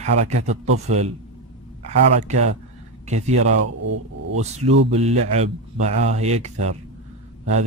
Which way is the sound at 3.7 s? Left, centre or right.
Right.